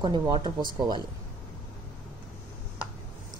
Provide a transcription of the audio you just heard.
కొన్ని వాటర్ పోసుకోవాలి.